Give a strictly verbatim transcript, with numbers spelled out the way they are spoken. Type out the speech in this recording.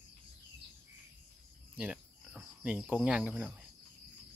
นี่แหละ นี่กงย่างนะพี่น้อง